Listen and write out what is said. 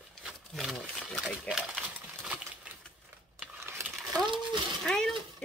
What else did I get? Oh, I don't.